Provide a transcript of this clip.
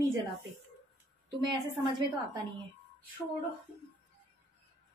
नहीं जलाते, तुम्हें ऐसे समझ में तो आता नहीं है। छोड़ो।